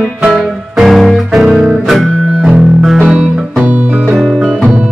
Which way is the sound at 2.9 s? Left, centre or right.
Right.